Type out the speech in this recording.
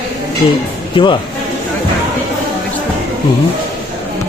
Kiva?